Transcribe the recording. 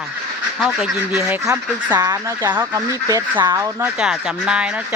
เฮาก็ยินดีให้คำปรึกษาเนาะจ้าเฮาก็มีเป็ดสาวเนาะจ้าจำหน่ายเนาะจ้า